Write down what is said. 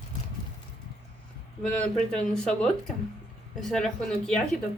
Воно, наприклад, не солодке за рахунок ягідок.